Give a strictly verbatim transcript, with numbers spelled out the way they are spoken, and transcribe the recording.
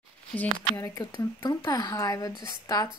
Gente, tem hora que eu tenho tanta raiva do status.